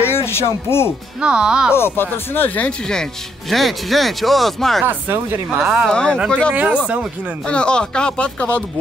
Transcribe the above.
Cheio de shampoo. Nossa. Ô, patrocina a gente, gente. Gente, gente, ô, as marcas. Ração de animal, né? Não Ração, coisa tem nem boa. ração aqui, né? Não tem. Ó, carrapato cavalo do